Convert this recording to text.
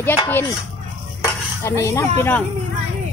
อย่ากิน อันนี้นะพี่น้อง